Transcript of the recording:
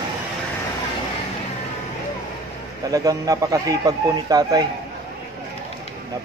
Talagang napakasipag po ni tatay.